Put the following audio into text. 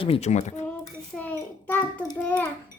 Мені чому так? Це тато бере.